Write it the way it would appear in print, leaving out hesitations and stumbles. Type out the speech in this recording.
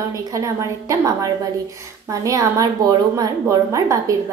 কারণ এখানে আমার একটা মামার বাড়ি, মানে আমার বড় মার বাপের বাড়ি।